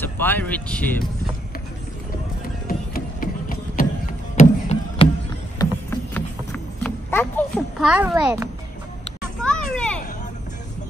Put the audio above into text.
A pirate ship. That is a pirate. A pirate.